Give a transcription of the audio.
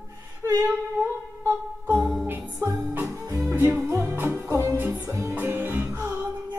В его оконце, в его оконце. А он мне